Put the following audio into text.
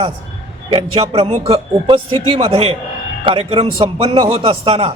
यांच्या प्रमुख उपस्थितीमध्ये कार्यक्रम संपन्न होत असताना.